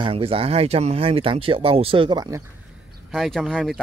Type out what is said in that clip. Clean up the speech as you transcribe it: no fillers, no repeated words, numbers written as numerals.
Hàng với giá 228 triệu bao hồ sơ các bạn nhé. 228.